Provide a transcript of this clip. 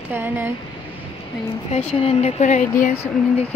Channel Mariam Fashion and Decor Ideas. उम्मीद है।